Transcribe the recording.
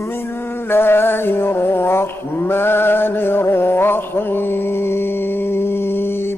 الله الرحمن الرحيم.